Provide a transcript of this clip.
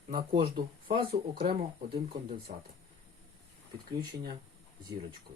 На кожну фазу окремо один конденсатор. Підключення зірочкою.